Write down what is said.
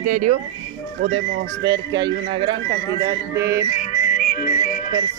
Podemos ver que hay una gran cantidad de personas.